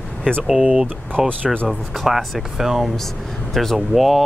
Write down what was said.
His old posters of classic films. There's a wall.